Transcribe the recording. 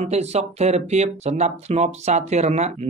ន្តិសុខ ស្ថិរភាព សណ្ដាប់ធ្នាប់សាធារណៈ។